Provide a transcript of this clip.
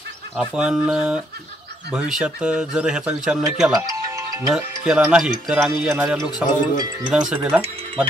आपण भविष्यात जर ह्याचा विचार न केला नाही तर आम्ही येणाऱ्या लोकसभा विधानसभेला.